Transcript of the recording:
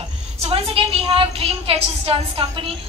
So once again, we have Dream Catchers Dance Company.